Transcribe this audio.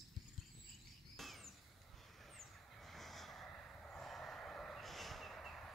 (no speech)